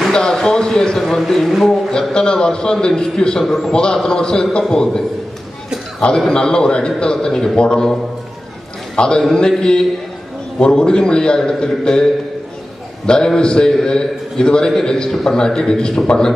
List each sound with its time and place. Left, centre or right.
0.2 s a man's voice: centre
1.9 s a man's voice: centre
8.9 s a man's voice: centre